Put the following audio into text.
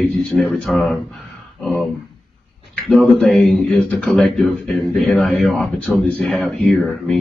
Each and every time. The other thing is the collective and the NIL opportunities they have here.